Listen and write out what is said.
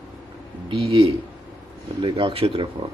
DA એટલે કે આ ક્ષેત્રફળ.